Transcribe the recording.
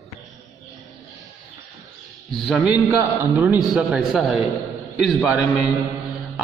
ज़मीन का अंदरूनी हिस्सा कैसा है, इस बारे में।